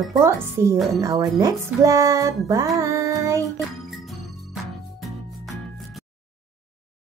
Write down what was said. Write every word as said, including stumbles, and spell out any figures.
Po. See you in our next vlog. Bye!